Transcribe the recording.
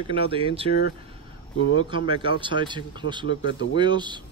Checking out the interior. We will come back outside, take a closer look at the wheels.